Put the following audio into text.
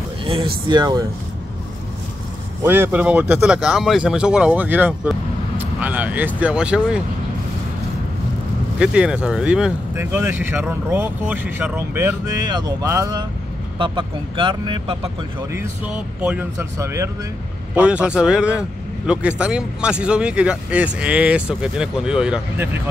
Bestia, güey. Oye, pero me volteaste la cámara y se me hizo agua la boca aquí, mira. Pero... A la bestia, guacha, güey. ¿Qué tienes? A ver, dime. Tengo de chicharrón rojo, chicharrón verde, adobada, papa con carne, papa con chorizo, pollo en salsa verde. Pollo en salsa verde. Lo que está bien macizo, bien, que es eso que tiene escondido ahí, mira. De frijol.